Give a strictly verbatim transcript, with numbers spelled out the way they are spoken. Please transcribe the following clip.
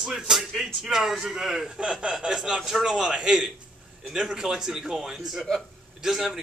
Sleep like eighteen hours a day. It's nocturnal and I hate it. It never collects any coins. Yeah. It doesn't have any.